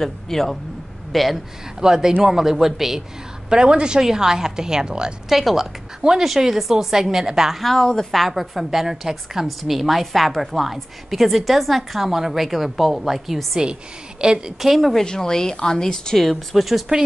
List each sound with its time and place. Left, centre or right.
0.0 s a woman's voice: centre
1.8 s speech: centre
3.4 s a woman's voice: right
5.3 s speech: centre
7.5 s a woman's voice: centre
12.2 s a woman's voice: centre
14.2 s a woman's voice: centre
14.6 s a woman's voice: centre
15.0 s speech: centre